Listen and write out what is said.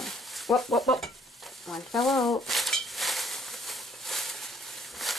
Whoop, whoop, whoop. One fell out.